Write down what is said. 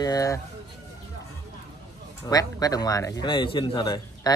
Quét quét ở ngoài này chứ. Cái này chiên sao đấy?